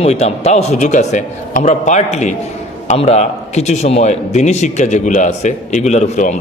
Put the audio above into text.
হইতাম, তাও সুযোগ আছে। আমরা পার্টলি আমরা কিছু সময় দিনী শিক্ষা যেগুলো আছে এগুলোর উপরেও আমরা।